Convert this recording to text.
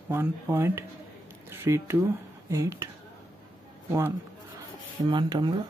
1.3281, এই মানটা আমরা।